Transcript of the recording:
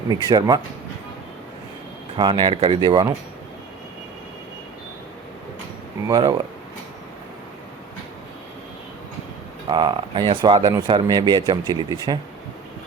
મિક્સરમાં ખાંડ એડ કરી દેવાનું, બરાબર. હા, અહીંયા સ્વાદ અનુસાર મેં 2 ચમચી લીધી છે.